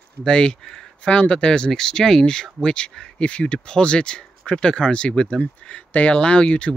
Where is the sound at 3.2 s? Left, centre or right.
Left.